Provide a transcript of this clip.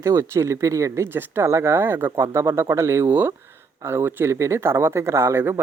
అయితే వచ్చి వెళ్ళిపోయినాయండి. జస్ట్ అలాగా ఇంకా కొందామన్నా కూడా లేవు, అది వచ్చి వెళ్ళిపోయినాయి. తర్వాత ఇంకా రాలేదు.